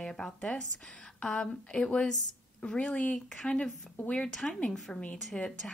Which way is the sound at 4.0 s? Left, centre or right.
Left.